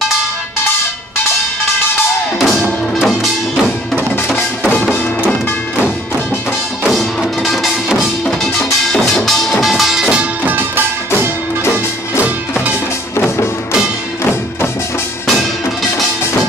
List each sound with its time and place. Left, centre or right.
2.3 s music: centre
4.4 s music: left
6.9 s music: centre
11.1 s music: left